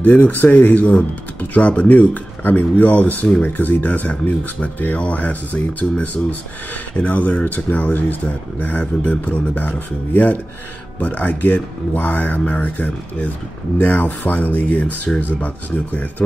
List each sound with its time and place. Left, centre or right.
0.0 s speech: left
15.4 s speech: left